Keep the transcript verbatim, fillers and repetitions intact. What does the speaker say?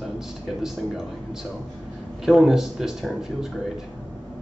Sense to get this thing going, and so killing this this turn feels great.